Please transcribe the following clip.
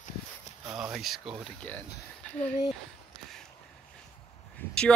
Oh, he scored again. Your